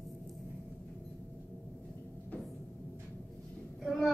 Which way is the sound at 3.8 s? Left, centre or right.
Centre.